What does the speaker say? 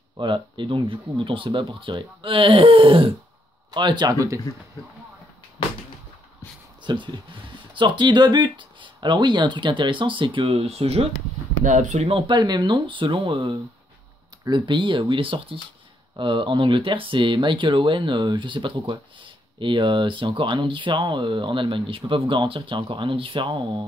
Voilà, et donc du coup, bouton C bas pour tirer. Oh, il tire à côté. Ça le fait. Sortie de but. Alors oui, il y a un truc intéressant, c'est que ce jeu n'a absolument pas le même nom selon le pays où il est sorti. En Angleterre, c'est Michael Owen, je sais pas trop quoi. Et c'est encore un nom différent en Allemagne. Et je peux pas vous garantir qu'il y a encore un nom différent.